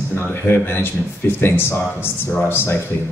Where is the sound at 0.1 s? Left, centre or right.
Left.